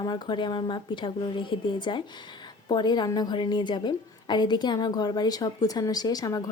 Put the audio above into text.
আমার ঘরে আমার মা পিঠাগুলো রেখে দিয়ে যায়, পরে রান্নাঘরে নিয়ে যাবে। আর এদিকে আমার ঘর বাড়ি সব গুছানো শেষ। আমার।